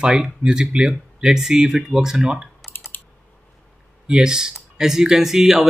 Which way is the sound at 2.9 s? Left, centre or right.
Left.